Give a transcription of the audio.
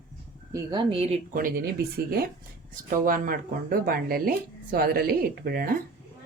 ಈಗ ನೀರು ಇಟ್ಕೊಂಡಿದ್ದೀನಿ ಬಿಸಿಗೆ. ಸ್ಟವ್ ಆನ್ ಮಾಡಿಕೊಂಡು ಬಾಣಲೆಯಲ್ಲಿ, ಸೊ ಅದರಲ್ಲಿ ಇಟ್ಬಿಡೋಣ.